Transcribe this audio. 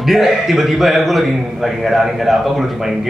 Dia tiba-tiba ya, gue lagi nggak ada angin, nggak ada apa, gue lagi main game.